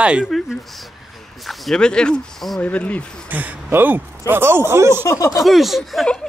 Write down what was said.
Jij bent echt... Oh, jij bent lief. Oh. Oh, Guus! Guus!